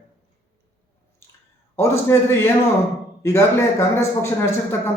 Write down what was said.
ಹೌದು ಸ್ನೇಹಿತರೆ, ಏನು ಈಗಾಗಲೇ ಕಾಂಗ್ರೆಸ್ ಪಕ್ಷ ನಡೆಸಿರ್ತಕ್ಕಂಥ.